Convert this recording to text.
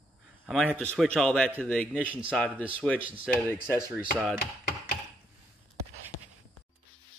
I might have to switch all that to the ignition side of this switch instead of the accessory side.